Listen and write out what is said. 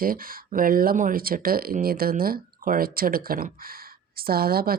വെള്ളമൊഴിച്ചിട്ട് ഇനി ഇതൊന്ന് കുഴച്ചെടുക്കണം. സാധാ.